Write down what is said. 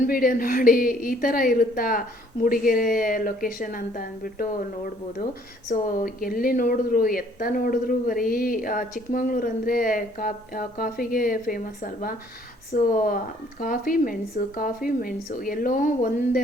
Video ನೋಡಿ ಈ ಥರ ಇರುತ್ತಾ ಮೂಡಿಗೆರೆ ಲೊಕೇಶನ್ ಅಂತ ಅಂದ್ಬಿಟ್ಟು ನೋಡ್ಬೋದು. ಸೊ ಎಲ್ಲಿ ನೋಡಿದ್ರು, ಎತ್ತ ನೋಡಿದ್ರು ಬರೀ ಚಿಕ್ಕಮಗಳೂರು ಅಂದರೆ ಕಾಫಿಗೆ ಫೇಮಸ್ ಅಲ್ವಾ. ಸೊ ಕಾಫಿ ಮೆಣಸು, ಕಾಫಿ ಮೆಣಸು ಎಲ್ಲೋ.